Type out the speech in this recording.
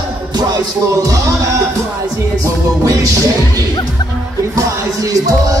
The price for Lana. The prize is we shake it. The prize is.